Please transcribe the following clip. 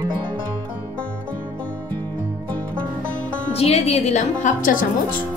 জিরে দিয়ে দিলাম হাফ চা চামচ।